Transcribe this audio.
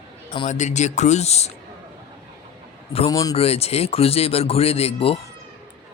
আমাদের যে ক্রুজ ভ্রমণ রয়েছে, ক্রুজে এবার ঘুরে দেখব।